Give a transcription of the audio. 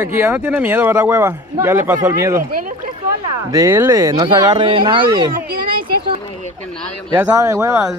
Aquí ya no tiene miedo, ¿verdad, hueva? No, ya le pasó el miedo. Dele usted sola. Dele, no se agarre de nadie. Aquí no nadie eso. Ya sabe, hueva.